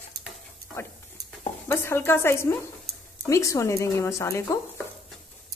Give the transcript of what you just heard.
और बस हल्का सा इसमें मिक्स होने देंगे मसाले को।